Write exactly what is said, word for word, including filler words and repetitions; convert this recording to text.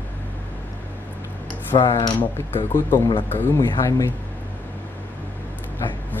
Và một cái cử cuối cùng là cử mười hai mi. Đây.